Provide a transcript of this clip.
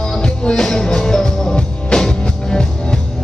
Walking with my thoughts.